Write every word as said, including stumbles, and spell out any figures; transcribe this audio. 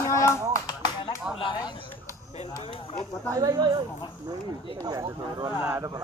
आया।